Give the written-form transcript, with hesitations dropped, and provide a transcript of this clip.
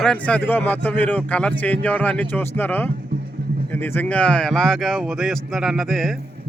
Friends అదిగో మొత్తం మీరు కలర్ చేంజ్ అవ్వడం అన్నీ చూస్తున్నారు. నిజంగా ఎలాగా ఉదయిస్తున్నాడు అన్నది.